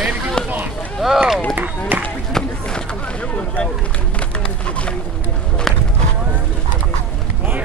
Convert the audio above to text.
Oh.